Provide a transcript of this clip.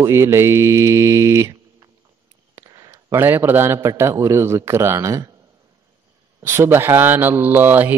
ഇലൈഹി. വളരെ പ്രധാനപ്പെട്ട ഒരു ദിക്റാണ്. സുബ്ഹാനല്ലാഹി.